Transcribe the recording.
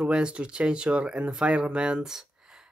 Ways to change your environment.